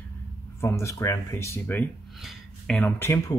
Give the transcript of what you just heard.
from this ground PCB, and I'm temporarily